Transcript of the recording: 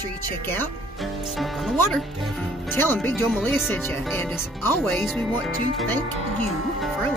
Sure you check out Smoke on the Water. Definitely. Tell them Big Joe Malia sent you. And as always, we want to thank you for